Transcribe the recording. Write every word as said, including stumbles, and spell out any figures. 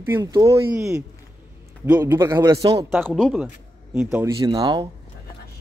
Pintou e... Dupla carburação, tá com dupla? Então, original.